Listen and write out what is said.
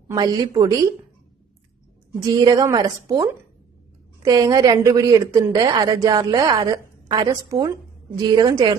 മല്ലിപ്പൊടി, ജീരകം അര സ്പൂൺ, തേങ്ങ 2 പിടി എടുത്തിട്ടുണ്ട്. അര ജാറിൽ അര സ്പൂൺ ജീരകം ചേർത്ത്.